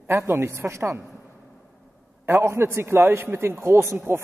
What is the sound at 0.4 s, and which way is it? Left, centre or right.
Speech, right.